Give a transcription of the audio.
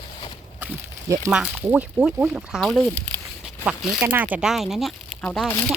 เยอะมาก อุ้ยอุ้ยอุ้ยรองเท้าลื่น ฝักนี้ก็น่าจะได้นะเนี่ย เอาได้ไหมเนี่ย